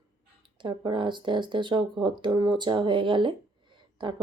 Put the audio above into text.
তারপর আস্তে আস্তে সব ঘরদোর মোছা হয়ে গেলে তারপর।